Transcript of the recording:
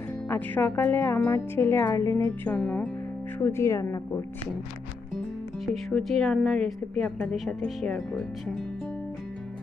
আজ সকালে আমার ছেলে আর্লিনের জন্য সুজি রান্না করছি। সেই সুজি রান্নার রেসিপি আপনাদের সাথে শেয়ার করছি।